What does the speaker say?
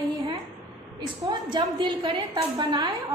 नहीं है। इसको जब दिल करे तब बनाएं।